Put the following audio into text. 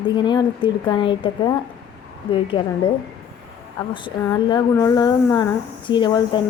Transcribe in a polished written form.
ഇതിങ്ങനെ ഉലർത്തിയെടുക്കാനായിട്ടൊക്കെ ഉപയോഗിക്കാറുണ്ട്. അപ്പോൾ നല്ല ഗുണമുള്ള ഒന്നാണ് ചീര പോലെ തന്നെ.